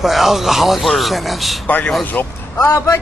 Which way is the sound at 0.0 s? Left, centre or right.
Centre.